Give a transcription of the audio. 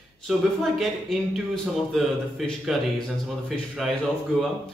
So before I get into some of the fish curries and some of the fish fries of Goa,